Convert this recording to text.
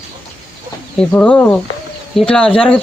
ఇప్పుడు ఇట్లా జరుగుతుంది.